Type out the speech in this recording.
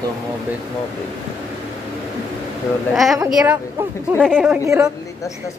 Move it, move it. Ay, magirok. Ay, magirok. Litas tas.